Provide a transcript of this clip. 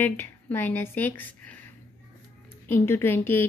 Minus x into 28.